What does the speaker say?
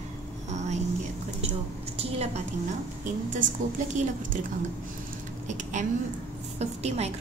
இங்கே கொஞ்சம் கீழே பார்த்தீங்கன்னா இந்த ஸ்கூப்பில் கீழே கொடுத்துருக்காங்க, like M50 micro.